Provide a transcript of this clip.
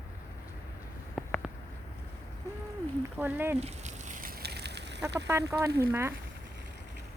คนเล่น แล้วก็ปั้นก้อนหิมะ